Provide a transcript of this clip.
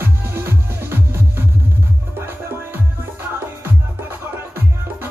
(no speech)